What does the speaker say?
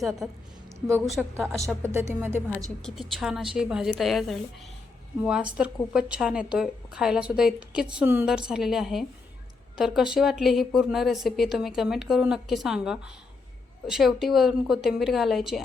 जातात. बघू शकता अशा पद्धतीमध्ये भाजी किती छान अशी भाजी तयार झाली. वास तर खूपच छान येतोय, खायलासुद्धा इतकीच सुंदर झालेली आहे. तर कशी वाटली ही पूर्ण रेसिपी तुम्ही कमेंट करून नक्की सांगा. शेवटी वरून कोथिंबीर घालायची.